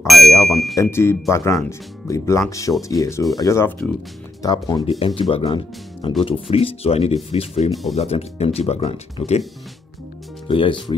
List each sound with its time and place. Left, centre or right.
0.0 s speech: centre
10.5 s speech: centre